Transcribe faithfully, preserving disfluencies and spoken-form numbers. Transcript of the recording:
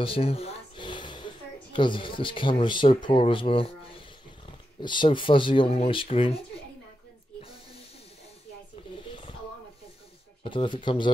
Yeah. God, this camera is so poor as well. It's so fuzzy on my screen. I don't know if it comes out.